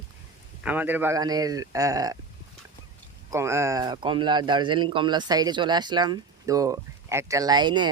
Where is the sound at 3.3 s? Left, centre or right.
Centre.